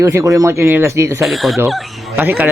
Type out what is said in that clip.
Ayusin ko yung mga tsinelas dito sa likod, oh. Kasi.